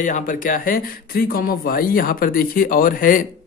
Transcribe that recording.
यहाँ पर क्या है 3, y यहाँ पर देखिए और है।